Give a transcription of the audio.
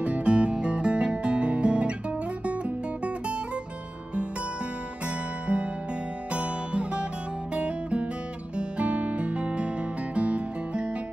(no speech)